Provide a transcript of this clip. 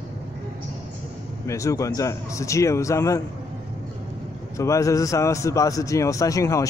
美术馆站17点53分，左派车是32484，经由三信号。